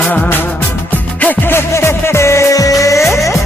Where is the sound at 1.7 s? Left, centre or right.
Left.